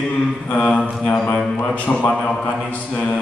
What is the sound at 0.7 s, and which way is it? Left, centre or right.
Mantra, centre.